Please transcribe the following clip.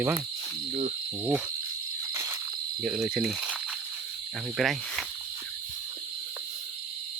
บ้าง ดู โอ้ เยอะเลยชะนี่ อ่ะ ไม่เป็นไร